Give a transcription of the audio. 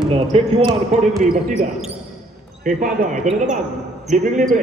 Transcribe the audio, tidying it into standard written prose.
51-43, Bastida. Kay Pada, ito na naman. Libreng-libre.